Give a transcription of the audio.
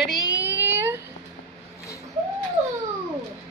Ready? Cool.